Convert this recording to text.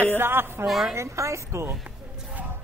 Sophomore in high school.